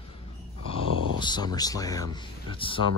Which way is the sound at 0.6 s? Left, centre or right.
Right.